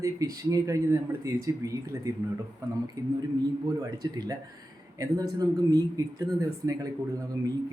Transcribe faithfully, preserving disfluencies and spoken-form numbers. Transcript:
ഈ ഫിഷിങ് കഴിഞ്ഞ് നമ്മൾ തിരിച്ച് വീട്ടിലെത്തിയിട്ടുണ്ട് കേട്ടോ. അപ്പം നമുക്ക് ഇന്നൊരു മീൻ പോലും അടിച്ചിട്ടില്ല. എന്തെന്ന് വെച്ചാൽ നമുക്ക് മീൻ കിട്ടുന്ന ദിവസത്തിനേക്കാൾ കൂടുതൽ നമുക്ക് മീൻ.